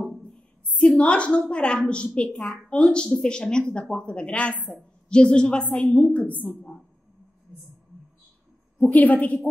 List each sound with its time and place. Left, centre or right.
0.8 s a woman's voice: centre
8.7 s a woman's voice: left